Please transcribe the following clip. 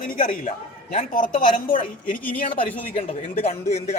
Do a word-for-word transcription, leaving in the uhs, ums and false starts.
എനിക്കറിയില്ല. ഞാൻ പുറത്ത് വരുമ്പോൾ എനിക്ക് ഇനിയാണ് പരിശോധിക്കേണ്ടത്, എന്ത് കണ്ടു, എന്ത്.